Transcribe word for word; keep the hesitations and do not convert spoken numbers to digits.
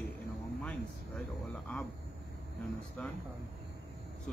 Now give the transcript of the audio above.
In our minds, right? Our lab, you understand? Um, So.